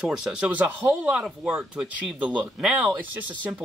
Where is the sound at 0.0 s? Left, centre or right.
Centre.